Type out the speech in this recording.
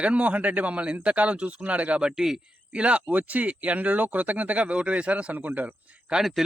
జగన్మోహన్ రెడ్డి మమ్మల్ని ఇంతకాలం చూసుకున్నాడు కాబట్టి ఇలా వచ్చి ఎండల్లో కృతజ్ఞతగా ఓటు వేశారని అనుకుంటారు. కానీ